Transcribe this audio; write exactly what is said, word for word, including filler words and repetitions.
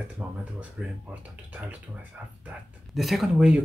That moment was really important to tell to myself that. The second way you